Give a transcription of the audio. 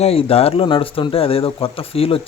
ఈ దారిలో నడుస్తుంటే అదేదో కొత్త ఫీల్.